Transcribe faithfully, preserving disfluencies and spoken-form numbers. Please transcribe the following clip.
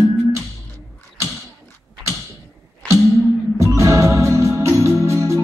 (no speech)